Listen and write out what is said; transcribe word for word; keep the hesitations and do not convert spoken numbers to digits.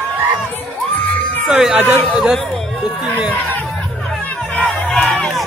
Sorry, I just, I just, the female.